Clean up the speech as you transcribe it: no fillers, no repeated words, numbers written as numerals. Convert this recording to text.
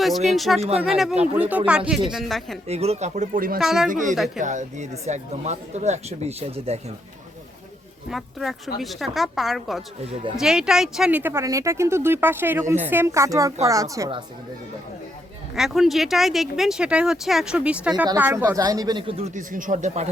Screenshot করবেন এবং দ্রুত পাঠিয়ে দিবেন। দেখেন এগুলো কাপড়ের পরিমাণ শেষ দেখে এই দেখেন। রেটটা দিয়ে দিছে একদম মাত্র 120। এই যে দেখেন, মাত্র 120 টাকা পার গজ। এই যে দেখেন। যেটা ইচ্ছা নিতে পারেন। এটা কিন্তু দুই পাশে এরকম সেম কাটওয়ার্ক করা আছে। করা আছে কিন্তু, এই যে দেখেন। এখন যেটাই দেখবেন সেটাই হচ্ছে 120 টাকা পার গজ। যাই নেবেন একটু দ্রুত স্ক্রিনশট দিয়ে পাঠিয়ে।